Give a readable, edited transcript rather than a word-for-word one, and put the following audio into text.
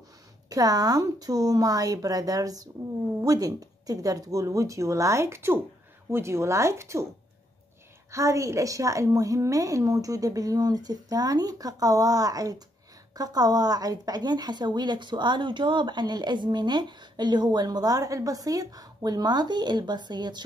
come to my brother's wedding. تقدر تقول would you like to، would you like to. هذه الأشياء المهمة الموجودة بال unit الثاني كقواعد. بعدين حسوي لك سؤال وجواب عن الأزمنة اللي هو المضارع البسيط والماضي البسيط.